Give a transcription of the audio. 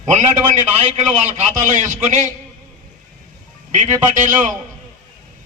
ఉన్నటువంటి నాయకులు వాళ్ళ ఖాతాలో వేసుకుని బీబీ పాటిల్.